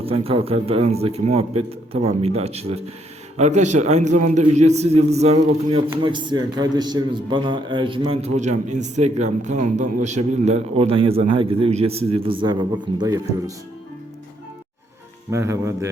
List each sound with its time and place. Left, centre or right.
0.0 s a man's voice: right
15.3 s a man's voice: centre